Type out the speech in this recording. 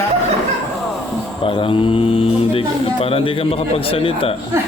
Parang di ka makapagsalita.